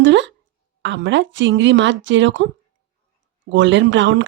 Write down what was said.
বন্ধুরা, আমরা চিংড়ি মাছ যেরকম গোল্ডেন ব্রাউন।